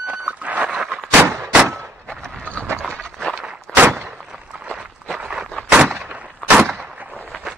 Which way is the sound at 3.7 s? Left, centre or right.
Right.